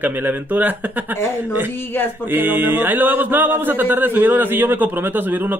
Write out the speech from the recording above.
Cambia la aventura. No digas, porque y ahí lo vamos, no, vamos a tratar de subir ahora sí, yo me comprometo a subir uno.